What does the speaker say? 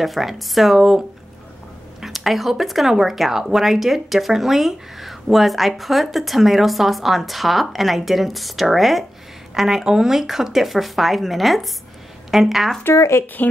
Different. So I hope it's gonna work out. What I did differently was I put the tomato sauce on top and I didn't stir it, and I only cooked it for 5 minutes. And after it came